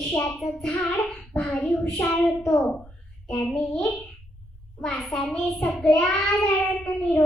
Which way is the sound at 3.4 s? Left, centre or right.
Centre.